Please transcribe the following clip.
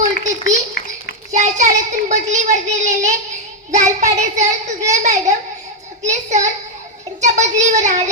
बोलते ती या शाळेतून बदलीवर गेलेले जालपाडे सर, सुगळे मॅडम, सकले सर यांच्या बदलीवर आले.